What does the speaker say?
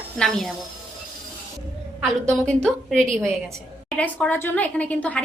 নামিয়ে নেব। আলুর দমও কিন্তু রেডি হয়ে গেছে। ফ্রাইড রাইস করার জন্য এখানে কিন্তু হাঁড়ি।